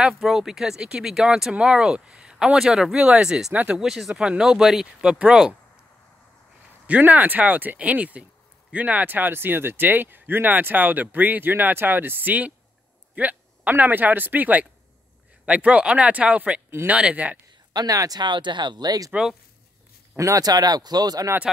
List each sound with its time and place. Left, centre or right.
0.0 s speech: centre
3.5 s speech: right
3.8 s speech: centre
4.1 s speech: centre
6.9 s speech: right
17.7 s speech: right
20.2 s speech: right